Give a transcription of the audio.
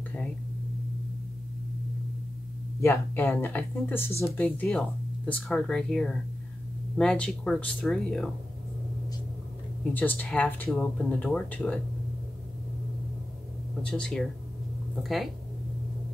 Okay. Yeah, and I think this is a big deal. This card right here. Magic works through you. You just have to open the door to it, which is here. Okay?